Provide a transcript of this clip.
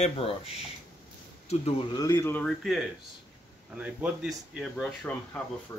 Airbrush to do little repairs. And I bought this airbrush from Harbor.